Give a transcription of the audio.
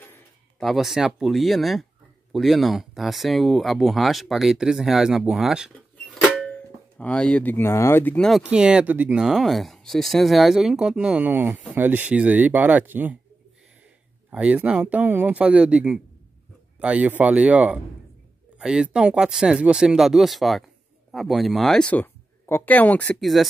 Tava sem a polia, né? Polia não, tava sem a borracha, paguei R$ 13 na borracha. Aí eu digo, não, 500, eu digo, não, é R$ 600 eu encontro no LX aí, baratinho. Aí eles, não, então vamos fazer, eu digo, aí eu falei, ó, aí eles, então 400, e você me dá duas facas. Tá bom demais, só. Qualquer uma que você quiser.